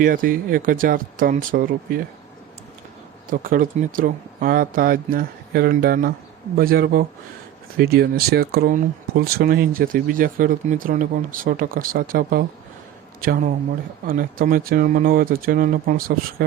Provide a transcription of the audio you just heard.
રૂપિયાથી 1300 રૂપિયા. તો ખેડૂત મિત્રો, આ હતા આજના એરંડાના બજાર ભાવ. વિડીયોને શેર કરવાનું ભૂલશો નહીં, જેથી બીજા ખેડૂત મિત્રોને પણ 100% સાચા ભાવ જાણવા મળે. અને તમે ચેનલમાં ન હોય તો ચેનલને પણ સબસ્ક્રાઈબ.